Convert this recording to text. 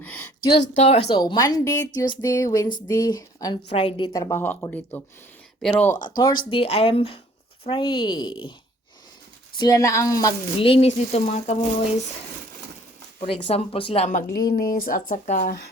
Tuesday, so Monday, Tuesday, Wednesday, and Friday trabaho ako dito. Pero Thursday, I'm free. Sila na ang maglinis dito, mga kamuis. For example, sila ang maglinis at saka